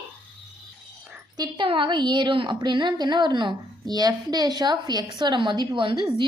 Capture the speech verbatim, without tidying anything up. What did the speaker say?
திட்டமாக ஏறும் அப்படின்னா நமக்கு என்ன வரணும்? F dash of எக்ஸோட மதிப்பு வந்து.